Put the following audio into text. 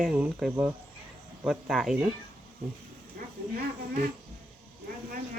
งมันก็บ่ตายเนาะ นี่